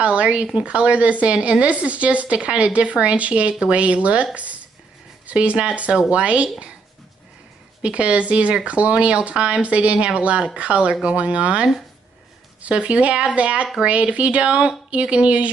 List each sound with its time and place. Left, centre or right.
0.0 s speech: right
7.8 s speech: right